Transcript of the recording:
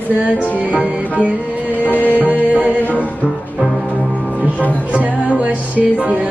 Za ciebie. Rzucałaś się z.